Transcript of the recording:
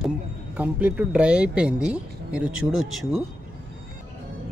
Complete dry అయిపోయింది, మీరు చూడొచ్చు.